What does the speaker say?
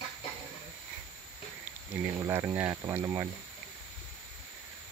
Ini ularnya teman-teman.